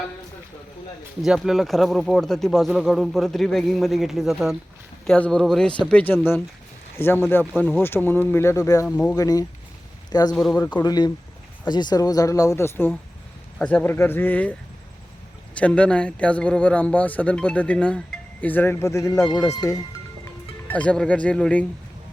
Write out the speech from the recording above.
जे आपल्याला खराब रोपं वाटतात ती बाजूला काढून परत रिबॅगिंगमध्ये घेतली जातात. त्याचबरोबर हे सफेद चंदन, ह्याच्यामध्ये आपण होस्ट म्हणून मिलॅटोब्या, मोहगणी, त्याचबरोबर कडुलिंब अशी सर्व झाडं लावत असतो. अशा प्रकारचे हे चंदन आहे. त्याचबरोबर आंबा सदन पद्धतीनं, इस्रायल पद्धतीने लागवड असते. अशा प्रकारचे लोडिंग.